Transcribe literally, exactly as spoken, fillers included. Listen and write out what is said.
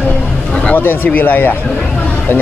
Potensi wilayah.